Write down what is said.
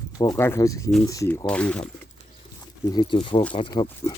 โฟกัสคือหินสี่กองครับ นี่คือจุดโฟกัสครับ